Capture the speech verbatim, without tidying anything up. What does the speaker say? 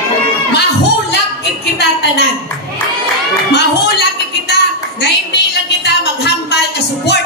Mahulag gid kita tanan. Mahulag gid kita nga hindi lang kita maghambal nga support.